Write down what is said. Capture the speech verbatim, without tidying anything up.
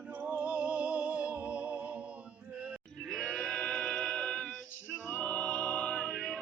Вечная.